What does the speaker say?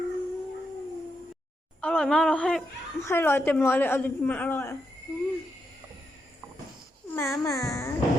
อร่อยมากเราให้100เต็ม100เลยเอาจริงๆมันอร่อย หมาหมา